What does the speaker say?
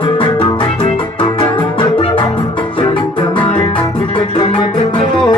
Shantamaan.